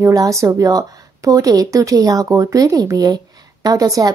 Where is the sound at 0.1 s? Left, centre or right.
Right.